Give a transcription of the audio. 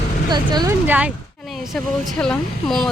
তো চলুন যাই। এখানে এসে পৌঁছালাম মোমো।